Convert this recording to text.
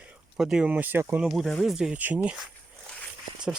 Подивимось, як воно буде, визріє чи ні. Це.